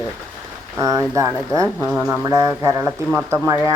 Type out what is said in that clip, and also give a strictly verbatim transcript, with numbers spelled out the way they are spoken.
ഇതാണിത്. നമ്മുടെ കേരളത്തിൽ മൊത്തം മഴയാണ്.